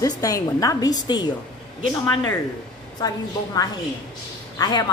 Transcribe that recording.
This thing will not be still. Getting on my nerves. So I can use both my hands. I have my